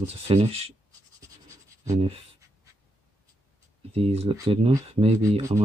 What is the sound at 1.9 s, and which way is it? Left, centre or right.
Speech, centre.